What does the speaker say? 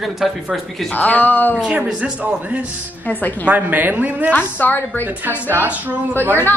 You're going to touch me first because you can't resist all this. Yes, I can. My manliness? I'm sorry to break it to you, babe, but you're not